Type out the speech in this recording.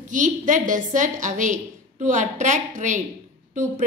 Keep the desert away, to attract rain, to